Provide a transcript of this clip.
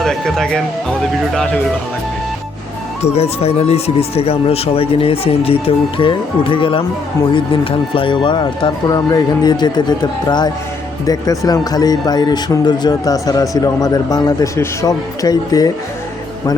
দেখতে থাকেন আমাদের ভিডিওটা, আশা করি ভালো লাগবে। তো guys, finally sea beach থেকে আমরা সবাইকে নিয়ে সিএনজিতে উঠে উঠে গেলাম মহিউদ্দিন খান ফ্লাইওভার। আর তারপরে আমরা এখান দিয়ে যেতে যেতে প্রায় দেখতেছিলাম খালি বাইরের সৌন্দর্য, তাছাড়া ছিল আমাদের বাংলাদেশের সবচাইতে মানে।